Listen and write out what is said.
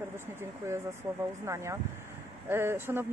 Serdecznie dziękuję za słowa uznania. Szanowni